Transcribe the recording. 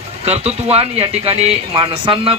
कर्तृत्ववान या ठिकाणी माणसांना.